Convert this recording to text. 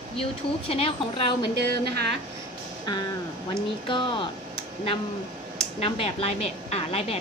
YouTube Channel ของเราเหมือนเดิมนะคะ วันนี้ก็ นำแบบลายแบบ